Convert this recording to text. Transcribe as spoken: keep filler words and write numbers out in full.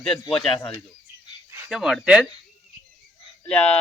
જ પહોંચ્યા સારી તો. કેમ અડધે જ? એટલે.